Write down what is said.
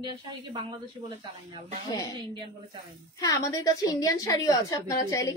Indian sari কি বাংলাদেশি বলে চালাই না, বাংলাদেশি ইন্ডিয়ান বলে চালাই না। হ্যাঁ, আমাদের কাছে ইন্ডিয়ান শাড়িও আছে, আপনারা চাইলে।